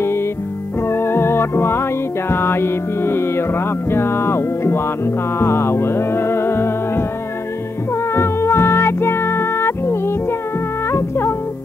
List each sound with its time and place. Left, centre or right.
0.8 s music: left
8.1 s music: left